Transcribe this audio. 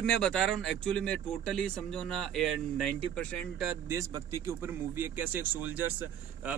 मैं बता रहा हूँ एक्चुअली मैं टोटली समझो ना 90% देशभक्ति के ऊपर मूवी है। कैसे एक सोल्जर्स।